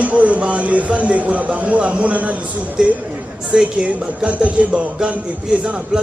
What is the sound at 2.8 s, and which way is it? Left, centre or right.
Speech, centre.